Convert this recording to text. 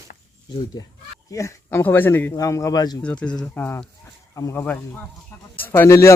এতিয়া। আম খাব আহিছে নেকি? আম খাব আহিছোঁ। য'তে য'তে। আম খাব আহিছোঁ। ফাইনেলি।